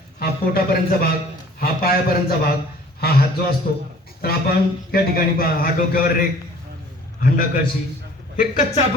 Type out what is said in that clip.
हा पोटापर्यंतचा भाग, हा पायापर्यंतचा भाग, हा हात जो असतो. तर आपण या ठिकाणी पहा, हा डोक्यावर रेख, हंडा कळशी, हे कच्चा आपण.